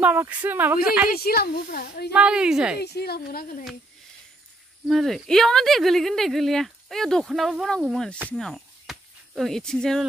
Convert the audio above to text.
माबाखौसो माबाखौ। एसे लांबोब्रा। मारै जाय? एसे लांबोनांगोनहाय। मारै इयावनो दे गोलैगोन दे गोलैया। ओइयाव दख'नाबो बनांगौमोन सिङाव। ओं इथिंजायल।